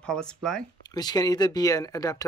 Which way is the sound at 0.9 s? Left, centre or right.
Centre.